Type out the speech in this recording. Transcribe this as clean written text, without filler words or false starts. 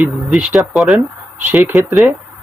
Disturb করেন, সেক্ষেত্রে।